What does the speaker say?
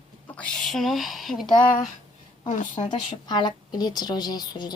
Bak şunu bir de onun üstüne de şu parlak glitter ojeyi süreceğim.